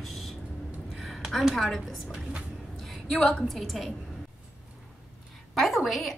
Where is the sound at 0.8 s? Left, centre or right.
Centre.